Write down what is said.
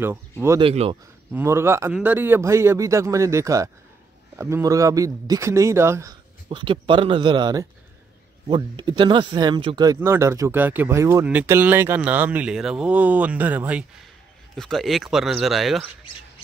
लो, वो देख लो, मुर्गा अंदर ही है भाई। अभी तक मैंने देखा है, अभी मुर्गा अभी दिख नहीं रहा, उसके पर नज़र आ रहे हैं। वो इतना सहम चुका है, इतना डर चुका है कि भाई वो निकलने का नाम नहीं ले रहा। वो अंदर है भाई, उसका एक पर नज़र आएगा।